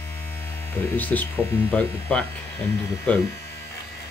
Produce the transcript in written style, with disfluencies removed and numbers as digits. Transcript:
But it is this problem about the back end of the boat.